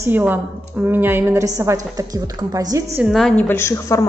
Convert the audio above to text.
Сила у меня именно рисовать вот такие вот композиции на небольших форматах.